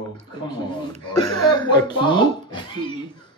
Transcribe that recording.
Come on, bro. A key? Key.